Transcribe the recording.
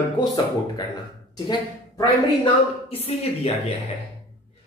को सपोर्ट करना, ठीक है। प्राइमरी नाम इसलिए दिया गया है।